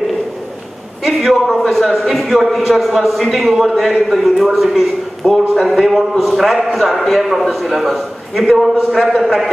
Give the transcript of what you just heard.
If your professors, if your teachers were sitting over there in the universities boards and they want to scrap this RTI from the syllabus, if they want to scrap the practical